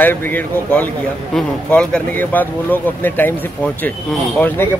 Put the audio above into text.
Fire brigade को call किया। Call करने के बाद वो लोग अपने टाइम से पहुंचे। पहुंचने के।